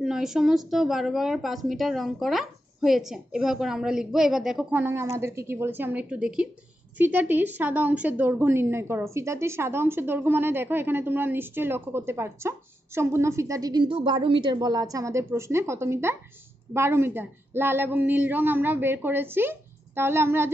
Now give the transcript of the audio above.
9 সমস্ত 12 ভাগের 5 মিটার রং করা হয়েছে। এভাবে করে আমরা লিখবো। এবার দেখো খ নং আমাদেরকে কি বলেছে আমরা একটু দেখি। ফিতাটির সাদা অংশের দৈর্ঘ্য নির্ণয় করো। ফিতাটির সাদা অংশের দৈর্ঘ্য মানে দেখো এখানে তোমরা নিশ্চয়ই লক্ষ্য করতে পারছো, সম্পূর্ণ ফিতাটি কিন্তু 12 মিটার বলা আছে আমাদের প্রশ্নে। কত মিটার? 12 মিটার। লাল এবং নীল রং আমরা বের করেছি। তাহলে আমরা